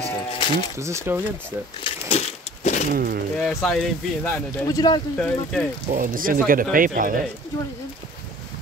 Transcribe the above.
Does this go against it? Yeah, Saeed ain't beating that in a day. Would you like 30K. Well, this is go to PayPal. Do you want it then?